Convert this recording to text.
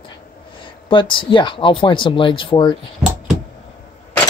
But yeah, I'll find some legs for it.